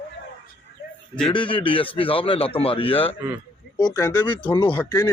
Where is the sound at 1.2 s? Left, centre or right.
Left.